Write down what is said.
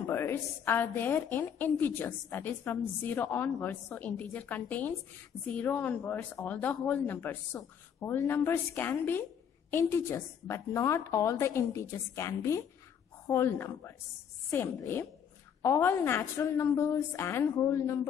Numbers are there in integers, that is from 0 onwards. So integer contains 0 onwards all the whole numbers. So whole numbers can be integers, but not all the integers can be whole numbers. Same way, all natural numbers and whole numbers.